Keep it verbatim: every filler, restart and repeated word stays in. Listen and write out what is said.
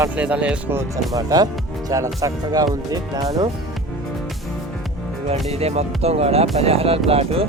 ఏదైనా వేసుకోవచ్చు అనమాట. చాలా చక్కగా ఉంది ప్లాను. ఇదిగోండి, ఇదే మొత్తం కూడా పది ఎకరాల ప్లాటు.